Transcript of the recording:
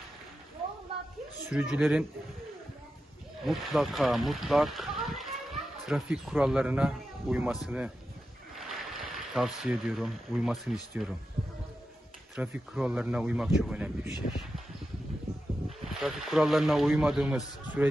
Sürücülerin mutlaka mutlak trafik kurallarına uymasını tavsiye ediyorum, uymasını istiyorum. Trafik kurallarına uymak çok önemli bir şey. Trafik kurallarına uymadığımız sürece